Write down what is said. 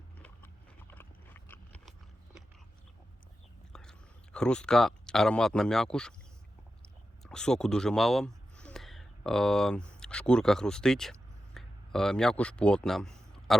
Хрустка ароматна м'якуш. Соку дуже мало. Шкурка хрустить, м'якуш плотна.